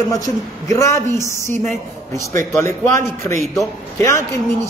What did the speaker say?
Affermazioni gravissime rispetto alle quali credo che anche il Ministro.